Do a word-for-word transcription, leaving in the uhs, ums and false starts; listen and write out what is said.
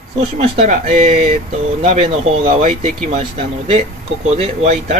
そうしましたら、えーと、鍋の方が沸いてきましたので、ここで沸いた